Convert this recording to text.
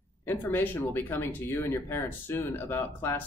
Information will be coming to you and your parents soon about class